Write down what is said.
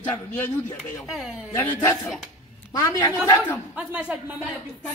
Gya no ne ɛnyu deɛ ɛbɛyɛ wo. Yɛne tɛtɛm. Maame, yɛne tɛtɛm. Ɔtuma hyɛ adwuma mena bi.